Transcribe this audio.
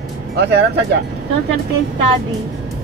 O, sir, ano sadya? Social case study.